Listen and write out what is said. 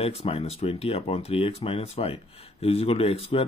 X minus 20 upon 3x minus 5 is equal to x square.